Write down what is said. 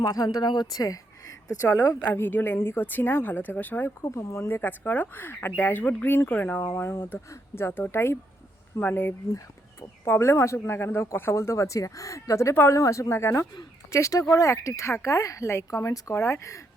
মাথা যন্ত্রণা করছে। তো চলো আর ভিডিও লেন্দি করছি না, ভালো থেকো সবাই, খুব মন দিয়ে কাজ করো আর ড্যাশবোর্ড গ্রিন করে নাও আমার মতো। যতটাই মানে প্রবলেম আসুক না কেন, তো কথা বলতেও পারছি না, যতটাই প্রবলেম আসুক না কেন চেষ্টা করো অ্যাক্টিভ থাকার, লাইক কমেন্টস করার।